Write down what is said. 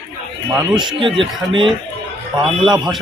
মানুষকে যেখানে বাংলা ভাষা।